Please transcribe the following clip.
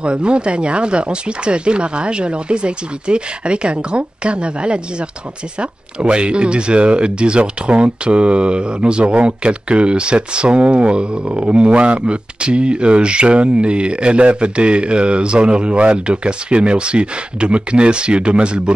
Montagnarde. Ensuite, démarrage lors des activités avec un grand carnaval à 10h30, c'est ça? Oui, 10h30, nous aurons quelques 700 au moins petits jeunes et élèves des zones rurales de Kasserine, mais aussi de Meknès et de Menzel.